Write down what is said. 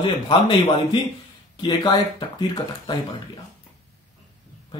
भागने ही वाली थी कि एकाएक तकदीर का तख्ता ही पलट गया।